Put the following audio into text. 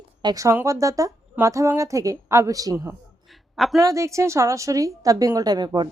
এক সংবাদদাতা, মাথাভাঙা থেকে আবির সিংহ। আপনারা দেখছেন সরাসরি the Bengal টাইমের পর্দা।